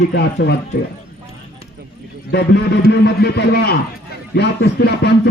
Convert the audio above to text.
का असं वाटतंय. WW मधले पलवा या कुस्तीला पंच.